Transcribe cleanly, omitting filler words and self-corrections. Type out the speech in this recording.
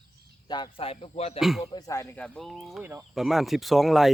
จากสายไปครัวจากครัวไปสายนี่ก็บุ้ยเนาะ ประมาณ 12 ไร่